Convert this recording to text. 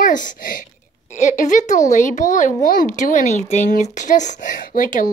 If it's a label, it won't do anything. It's just like a